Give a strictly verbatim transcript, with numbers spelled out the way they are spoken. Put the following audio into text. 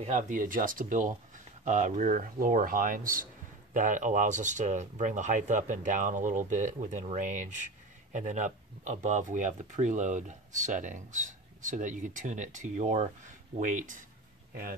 We have the adjustable uh, rear lower Heims that allows us to bring the height up and down a little bit within range. And then up above we have the preload settings so that you can tune it to your weight and